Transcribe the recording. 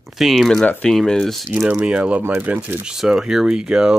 theme, and that theme is, you know me, I love my vintage. So here we go.